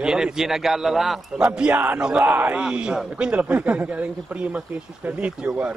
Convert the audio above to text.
Viene a galla là. Ma piano, vai! E quindi la puoi caricare anche prima che si scarichi. Litio, guarda.